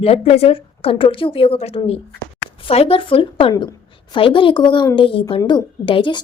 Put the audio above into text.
Blood pressure కంట్రోల్కి ఉపయోగపడుతుంది. Fibre full పండు. Fibre ఎక్కువగా ఉండే ఈ పండు డైజెస్ట్.